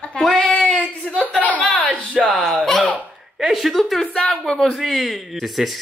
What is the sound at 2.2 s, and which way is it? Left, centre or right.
Speech, centre.